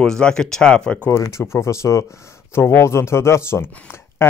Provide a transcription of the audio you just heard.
It's like a tap, according to Professor Thorvaldsson Thordarson.